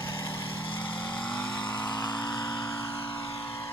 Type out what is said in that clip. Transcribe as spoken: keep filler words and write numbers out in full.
(no speech)